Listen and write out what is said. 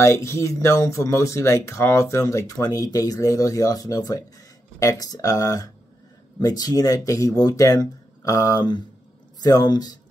He's known for mostly like horror films, like 28 Days Later. He also known for Ex Machina, that he wrote them films.